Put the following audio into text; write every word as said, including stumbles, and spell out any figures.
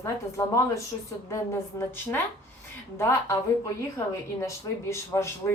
Знаєте, зламали щось одне незначне, да, а ви поїхали і знайшли більш важливе.